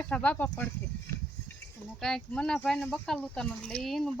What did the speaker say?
બેઠા બાપા પડખે અને કાંઈક મનાભાઈને બકાલું ઉતારવાનું, એટલે એનું.